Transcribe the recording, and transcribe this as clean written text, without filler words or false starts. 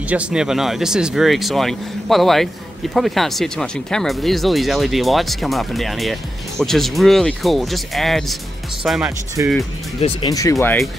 You just never know. This is very exciting. By the way, you probably can't see it too much in camera, but there's all these LED lights coming up and down here, which is really cool. It just adds so much to this entryway.